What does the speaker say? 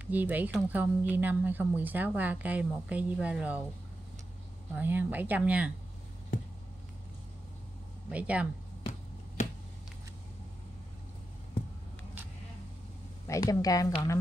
J700 J5 2016 3 cây, 1 cây J3 rồ. Rồi ha, 700 nha. 700. 700k em còn.